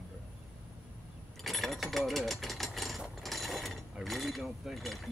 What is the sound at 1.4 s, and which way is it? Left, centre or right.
Speech, centre.